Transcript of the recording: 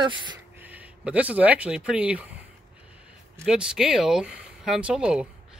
But this is actually a pretty good scale Han Solo.